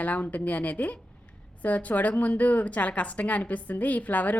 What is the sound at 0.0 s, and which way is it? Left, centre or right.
A woman's voice, left.